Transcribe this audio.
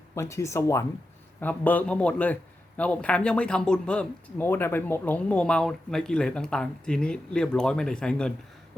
บัญชีสวรรค์นะครับเบิกมาหมดเลยนะครับผมแถมยังไม่ทำบุญเพิ่มโมแต่ไปหลงโมเมาในกิเลสต่างๆ ทีนี้เรียบร้อยไม่ได้ใช้เงิน